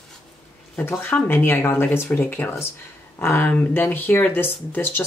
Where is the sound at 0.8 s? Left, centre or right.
Left.